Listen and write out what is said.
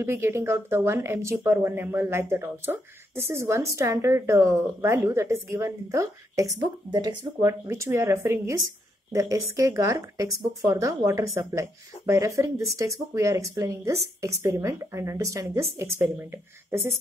Be getting out the 1 mg per 1 ml like that also. This is one standard value that is given in the textbook. The textbook which we are referring is the SK Garg textbook for the water supply. By referring this textbook, we are explaining this experiment and understanding this experiment. This is